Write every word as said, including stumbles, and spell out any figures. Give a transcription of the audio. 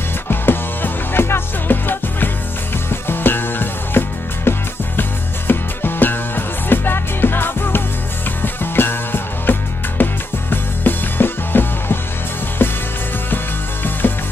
And we make our show judgments as we sit back in our rooms.